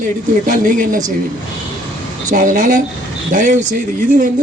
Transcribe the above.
இடித்து விட்டால் நீங்கள் என்ன செய்வீங்க? ஸோ அதனால் தயவு செய்து இது வந்து.